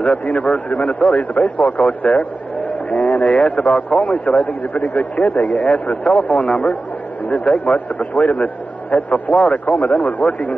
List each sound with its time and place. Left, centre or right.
0.0 s a man's voice: left